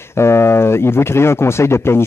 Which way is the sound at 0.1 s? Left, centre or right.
Left.